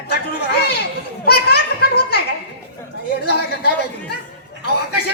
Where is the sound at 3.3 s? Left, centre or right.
Left.